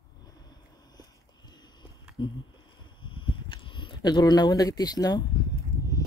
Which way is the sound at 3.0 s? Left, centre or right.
Left.